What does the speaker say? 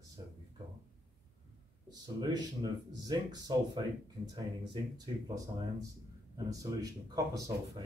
So we've got a solution of zinc sulfate containing zinc 2 plus ions and a solution of copper sulfate.